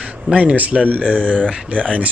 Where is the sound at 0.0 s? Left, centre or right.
Right.